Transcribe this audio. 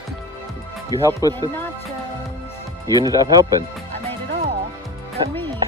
You helped with the nachos. You ended up helping. I made it all. Go me.